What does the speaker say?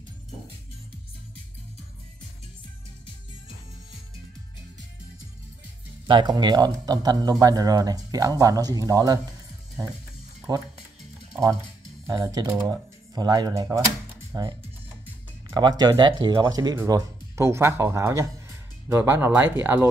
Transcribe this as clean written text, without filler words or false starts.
Đây công nghệ âm thanh non-binary này, khi ấn vào nó sẽ hiện đỏ lên. Đấy, code on, đây là chế độ play rồi này các bác. Đấy. Các bác chơi dead thì các bác sẽ biết được rồi. Thu phát hoàn hảo nha. Rồi bác nào lấy thì alo.